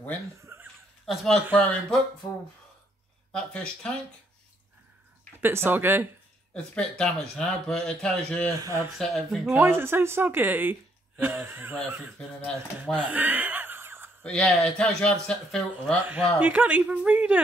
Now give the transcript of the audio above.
Wind. That's my aquarium book for that fish tank. A bit soggy. It's a bit damaged now, but it tells you how to set everything up. Why is it so soggy? Yeah, where everything's been in there, it's been wet. But yeah, it tells you how to set the filter up. Wow. You can't even read it.